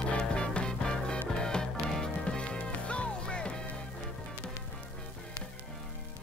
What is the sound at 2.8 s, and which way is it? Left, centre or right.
Music, left.